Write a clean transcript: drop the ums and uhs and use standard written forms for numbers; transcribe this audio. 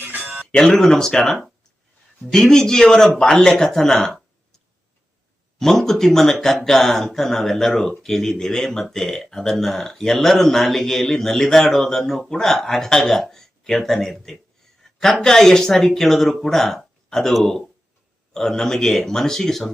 ಎಲ್ರಿಗೂ ನಮಸ್ಕಾರ. DVಜಿಯವರ ಬಾಲ್ಯ ಕಥನ ಮಂಕುತಿಮ್ಮನ ಕಗ್ಗ ಅಂತ ನಾವೆಲ್ಲರೂ ಕೇಳಿದ್ದೇವೆ. ಮತ್ತೆ ಅದನ್ನ ಎಲ್ಲರ ನಾಲಿಗೆಯಲ್ಲಿ ನಲಿದಾಡೋದನ್ನು ಕೂಡ ಆಗಾಗ ಕೇಳ್ತಾನೆ ಇರ್ತೇವೆ. ಕಗ್ಗ ಎಷ್ಟು ಸಾರಿ ಕೇಳಿದ್ರು ಕೂಡ ಅದು ನಮಗೆ ಮನಸ್ಸಿಗೆ.